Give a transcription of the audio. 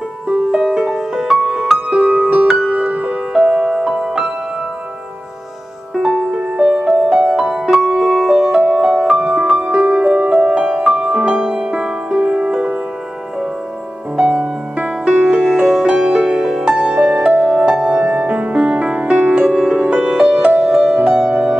(no speech)